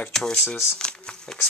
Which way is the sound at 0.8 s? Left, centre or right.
Centre.